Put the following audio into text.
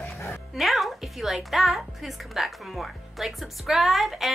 Now, if you like that, please come back for more. Like, subscribe, and